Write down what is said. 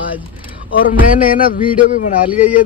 आज। और मैंने ना वीडियो भी बना लिया, ये।